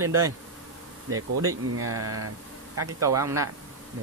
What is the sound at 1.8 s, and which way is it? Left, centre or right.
Speech, right.